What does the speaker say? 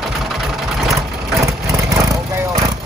Ok không?